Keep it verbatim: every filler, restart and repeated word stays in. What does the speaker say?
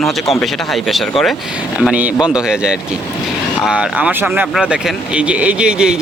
হচ্ছে কম প্রেশারটা high pressure করে, মানে বন্ধ হয়ে যায় আর কি। আর আমার সামনে আপনারা দেখেন এই যে এই যে এই যে এই।